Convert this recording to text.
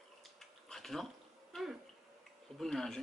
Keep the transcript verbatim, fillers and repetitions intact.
같이 넣어? 응. 구분해야지.